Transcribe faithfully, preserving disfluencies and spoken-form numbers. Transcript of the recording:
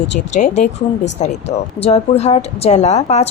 চিত্রে দেখুন বিস্তারিত। জয়পুরহাট জেলা পাঁচ।